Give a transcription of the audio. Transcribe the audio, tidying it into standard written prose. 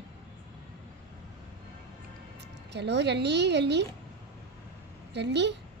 चलो जल्दी जल्दी जल्दी।